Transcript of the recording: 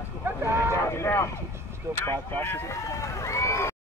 Get down, get down. Still 5 classes.